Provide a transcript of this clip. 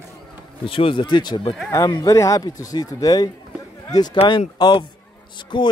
To choose the teacher. But I'm very happy to see today this kind of school.